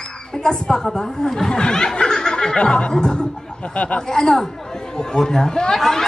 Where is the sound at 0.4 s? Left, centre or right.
Left.